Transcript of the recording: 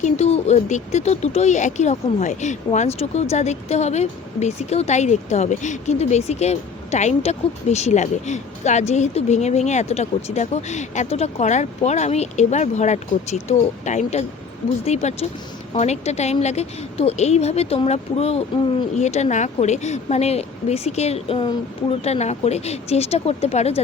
কিন্তু দেখতে তো দুটোই একই রকম হয়, ওয়ান স্ট্রোকেও যা দেখতে হবে বেসিকেও তাই দেখতে হবে, কিন্তু বেসিকে টাইমটা খুব বেশি লাগে, যেহেতু ভেঙে ভেঙে এতটা করছি। দেখো এতটা করার পর আমি এবার ভরাট করছি, তো টাইমটা বুঝতেই পারছো অনেকটা টাইম লাগে। তো এইভাবে তোমরা পুরো ইয়েটা না করে, মানে বেসিকের পুরোটা না করে চেষ্টা করতে পারো।